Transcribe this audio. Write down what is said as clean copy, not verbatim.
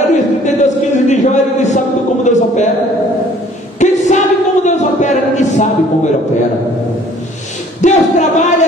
Aleluia, 32 quilos de joia, ninguém sabe como Deus opera. Quem sabe como Deus opera? Ninguém sabe como Ele opera. Deus trabalha.